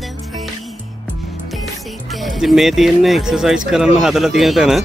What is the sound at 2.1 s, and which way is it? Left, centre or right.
Speech, centre.